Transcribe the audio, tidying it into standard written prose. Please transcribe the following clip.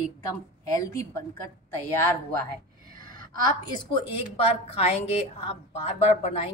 एकदम हेल्दी बनकर तैयार हुआ है। आप इसको एक बार खाएंगे, आप बार बार बनाएंगे।